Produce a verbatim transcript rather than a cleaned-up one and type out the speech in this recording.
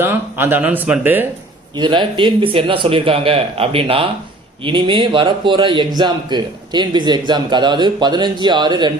தான் அந்த அனௌன்ஸ்மெண்ட்டு. இதில் டிஎன்பிஎஸ்சி என்ன சொல்லியிருக்காங்க அப்படின்னா, இனிமே வரப்போகிற எக்ஸாமுக்கு, டிஎன்பிஎஸ்சி எக்ஸாமுக்கு, அதாவது பதினஞ்சு ஆறு ரெண்டு.